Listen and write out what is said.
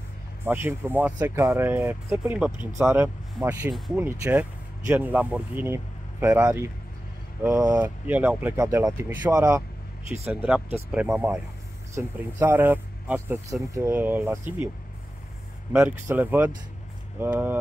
Mașini frumoase care se plimbă prin țară, mașini unice, gen Lamborghini, Ferrari. Ele au plecat de la Timișoara și se îndreaptă spre Mamaia. Sunt prin țară, astăzi sunt la Sibiu. Merg să le văd.